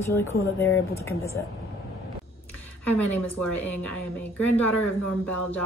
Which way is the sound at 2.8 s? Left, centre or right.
Centre.